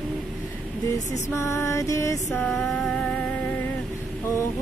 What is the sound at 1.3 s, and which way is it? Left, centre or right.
Mantra, left.